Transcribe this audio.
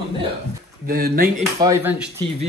There. The 95-inch TV.